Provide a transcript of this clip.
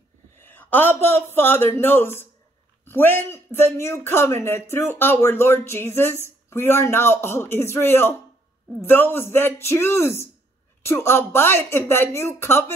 Abba Father knows when the new covenant through our Lord Jesus, we are now all Israel. Those that choose to abide in that new covenant.